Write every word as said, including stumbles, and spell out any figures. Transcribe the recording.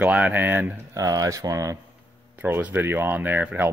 Glad hand. Uh, I just wanna throw this video on there if it helps.